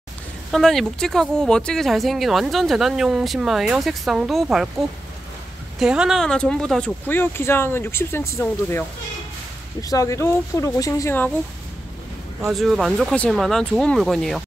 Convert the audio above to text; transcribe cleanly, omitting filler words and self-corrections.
상당히 묵직하고 멋지게 잘생긴 완전 재단용 신마예요. 색상도 밝고 대 하나하나 전부 다 좋고요. 기장은 60cm 정도 돼요. 잎사귀도 푸르고 싱싱하고 아주 만족하실 만한 좋은 물건이에요.